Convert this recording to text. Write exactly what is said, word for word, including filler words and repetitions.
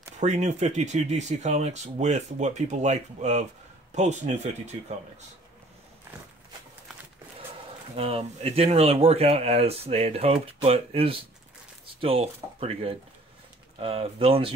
Pre-New fifty-two D C Comics with what people liked of post-New fifty-two comics. Um, it didn't really work out as they had hoped, but it is still pretty good. Uh, Villains